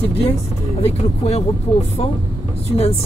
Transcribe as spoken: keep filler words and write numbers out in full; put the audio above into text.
C'est bien, avec le coin repos au fond. C'est une ancienne.